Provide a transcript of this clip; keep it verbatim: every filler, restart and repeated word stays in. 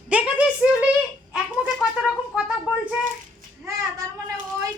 দেখেছিস শিউলি, এক মুখে কত রকম কথা বলছে। হ্যাঁ, তার মানে ওই।